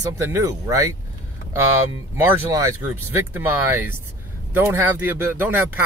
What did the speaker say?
Something new, right? Marginalized groups, victimized, don't have the ability, don't have power.